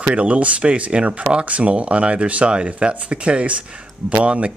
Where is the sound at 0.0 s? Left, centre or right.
Right.